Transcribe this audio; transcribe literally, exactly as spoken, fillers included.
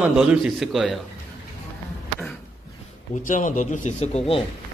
넣어줄 수 있을 거예요. 옷장은 넣어줄 수 있을 거고.